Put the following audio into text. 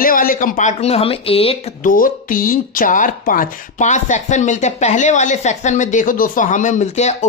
पहले वाले कंपार्टमेंट में हमें 1 2 3 4 5 सेक्शन मिलते हैं। पहले वाले सेक्शन में देखो दोस्तों हमें मिलते हैं।